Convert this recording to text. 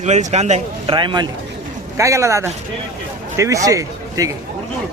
मध्येच कांदा आहे, ड्राय माल आहे. काय गेला दादा? 2300. ठीक आहे.